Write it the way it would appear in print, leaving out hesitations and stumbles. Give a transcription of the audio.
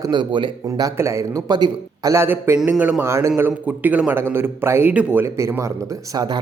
പോലെ ഉണ്ടാക്കലായിരുന്നു പതിവ്. അല്ലാതെ പെണ്ണുങ്ങളും ആണുങ്ങളും കുട്ടികളും അടങ്ങുന്ന ഒരു പ്രൈഡ് പോലെ പെരുമാറുന്നത് സാധാരണ.